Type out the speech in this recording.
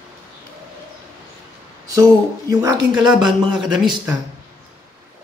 So, yung aking kalaban, mga kadamista,